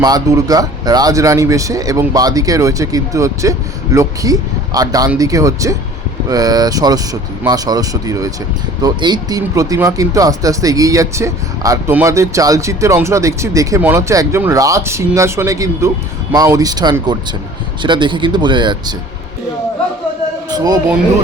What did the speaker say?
মা দুর্গা রাজরানী বেশে এবং বাঁদিকে রয়েছে কিন্তু হচ্ছে লক্ষ্মী, আর ডান দিকে হচ্ছে সরস্বতী, মা সরস্বতী রয়েছে। তো এই তিন প্রতিমা কিন্তু আস্তে আস্তে এগিয়ে যাচ্ছে। আর তোমাদের চালচিত্রের অংশটা দেখছি, দেখে মনে হচ্ছে একদম রাজ সিংহাসনে কিন্তু মা অধিষ্ঠান করছেন, সেটা দেখে কিন্তু বোঝা যাচ্ছে। সো বন্ধু।